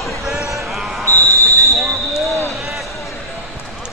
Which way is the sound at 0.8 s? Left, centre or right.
Centre.